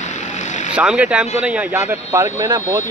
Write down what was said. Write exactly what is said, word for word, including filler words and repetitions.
शाम के टाइम तो नहीं, यहाँ यहाँ पे पार्क में ना बहुत ही।